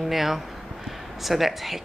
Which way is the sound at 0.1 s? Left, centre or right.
Centre.